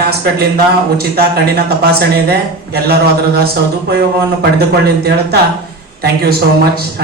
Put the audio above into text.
ಹಾಸ್ಪಿಟ್ಲಿಂದ ಉಚಿತ ಕಣ್ಣಿನ ತಪಾಸಣೆ ಇದೆ. ಎಲ್ಲರೂ ಅದರ ಸದುಪಯೋಗವನ್ನು ಪಡೆದುಕೊಳ್ಳಿ ಅಂತ ಹೇಳ್ತಾ, thank you so much.